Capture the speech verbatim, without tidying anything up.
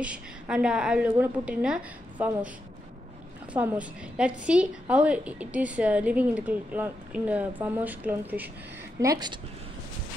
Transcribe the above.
And uh, I will gonna put in a farmhouse. Farmhouse. Let's see how it is uh, living in the clown, in the farmhouse clownfish. Next.